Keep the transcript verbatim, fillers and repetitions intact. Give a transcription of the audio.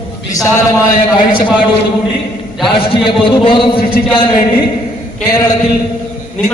വിശാലമായ കാഴ്ചപ്പാടോടുകൂടി രാഷ്ട്രീയ പൊതുബോധം സൃഷ്ടിക്കാൻ വേണ്ടി കേരളത്തിൽ.